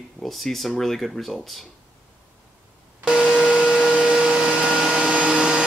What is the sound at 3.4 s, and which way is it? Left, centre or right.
Vacuum cleaner, centre.